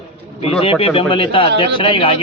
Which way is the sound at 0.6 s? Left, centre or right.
Left.